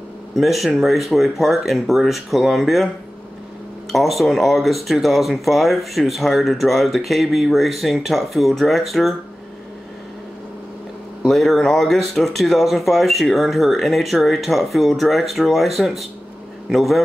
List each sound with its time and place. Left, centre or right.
0.4 s speech: centre
3.9 s speech: centre
11.2 s speech: centre